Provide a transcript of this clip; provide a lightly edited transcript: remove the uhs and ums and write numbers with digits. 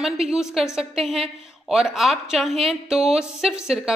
भी यूज़ कर सकते हैं और आप चाहें तो सिर्फ सिरका।